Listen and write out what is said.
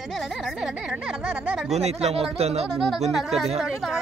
Gunit lang mo na gunit ka diha.